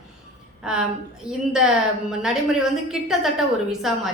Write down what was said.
இந்த நடைமுறை வந்து கிட்டத்தட்ட ஒரு விசா மாதிரி.